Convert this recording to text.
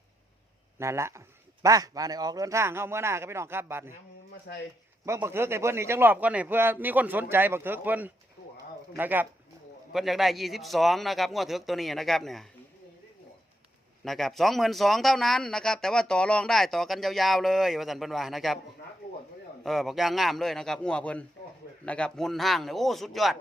นั่นละ ไป บาดนี้ออกเดินทางเฮาเมือนาครับพี่น้องครับ บาดนี้ มาใส่ เบิ่งบักเถิกให้เพิ่นนี่จักรอบก่อนนี่ เพื่อมีคนสนใจบักเถิกเพิ่นนะครับ เพิ่นอยากได้ 22 นะครับ งัวเถิกตัวนี้นะครับเนี่ย นะครับ 22,000 เท่านั้นนะครับ แต่ว่าต่อรองได้ ต่อกันยาวๆ เลย ว่าซั่นเพิ่นว่านะครับ เออ บักอย่างงามเลยนะครับ งัวเพิ่นนะครับ หุ่นห้างเนี่ย โอ้ สุดยอด